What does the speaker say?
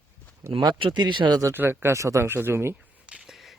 মাত্র 30,000 টাকা শতাংশ জমি।